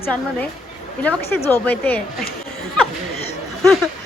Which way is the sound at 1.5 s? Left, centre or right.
Centre.